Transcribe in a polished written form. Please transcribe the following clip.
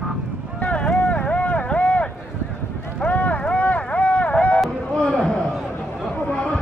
قالها.